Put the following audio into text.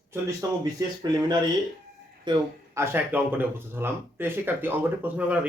40তম BCS প্রিলিমিনারিতেও আসা একটা অঙ্ক নিয়ে উপস্থিত হলাম। প্রিয় শিক্ষার্থী, অঙ্কটি প্রথমে আমরা